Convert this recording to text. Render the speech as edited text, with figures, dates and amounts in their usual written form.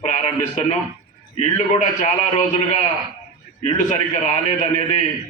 ప్రారంభిస్తున్నాం. ఇళ్ళు కూడా చాలా రోజులుగా ఇళ్ళు సరిగ్గా రాలేదనేది.